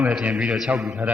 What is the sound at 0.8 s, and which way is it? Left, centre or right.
Speech, centre.